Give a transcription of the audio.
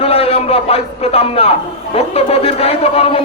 জুলাই আমরা পেতাম না। বক্তব্য দীর্ঘায়িত করব।